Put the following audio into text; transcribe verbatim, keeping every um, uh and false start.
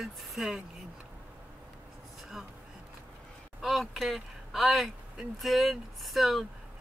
Second. Stop it. Okay, I did some.